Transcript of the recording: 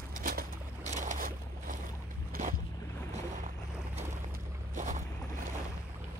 (no speech)